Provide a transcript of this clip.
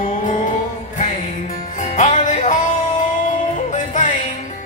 Cocaine are the only thing.